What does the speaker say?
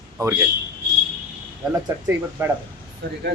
ಅವ್ರಿಗೆ. ಎಲ್ಲ ಚರ್ಚೆ ಇವತ್ತು ಬೇಡ. ಸರ್, ಈಗ.